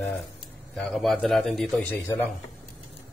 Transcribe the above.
Kakamada natin dito, isa-isa lang.